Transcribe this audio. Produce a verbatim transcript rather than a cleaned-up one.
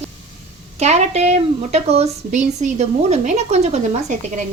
Carrot, முட்டைக்கோஸ், beans இது மூணுமே நான் கொஞ்சம் கொஞ்சமாக சேர்த்துக்கிறேங்க.